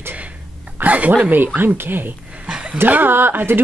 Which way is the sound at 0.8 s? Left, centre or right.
Right.